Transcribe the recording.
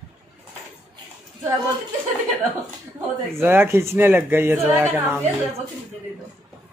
जोया बोलती मुझे दे दो। वो देखो। जोया खींचने लग गई है, जोया का नाम लिया। जोया बोलती मुझे दे दो।